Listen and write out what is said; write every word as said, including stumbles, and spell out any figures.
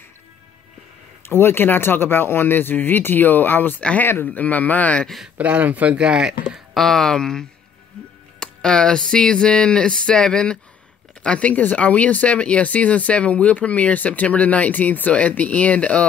What can I talk about on this video? I was I had it in my mind, but I done forgot. Um, uh, season seven. I think it's, are we in seven? Yeah, season seven will premiere September the nineteenth. So at the end of